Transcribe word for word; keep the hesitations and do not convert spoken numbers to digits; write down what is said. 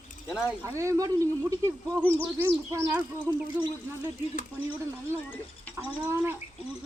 ஏன்னா அதே மாதிரி நீங்கள் முடிக்க போகும்போது, முப்பது நாள் போகும்போது உங்களுக்கு நல்ல டீச்சர் பணியோட நல்ல ஒரு அழகான உங்களுக்கு.